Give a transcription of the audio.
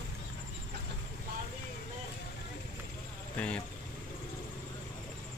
Tet.